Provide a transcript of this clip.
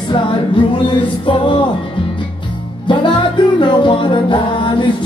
Slide rule is for, but I do know 1 and 1 is.